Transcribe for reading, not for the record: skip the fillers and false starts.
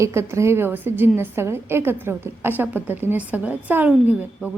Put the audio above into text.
एकत्र हे व्यवस्थित जिन्नस सगळे एकत्र होतील अशा पद्धतीने सगळं चाळून घेऊयात. बघू.